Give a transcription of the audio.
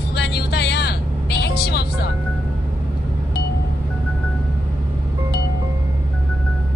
구간이 우다양 맹심 없어.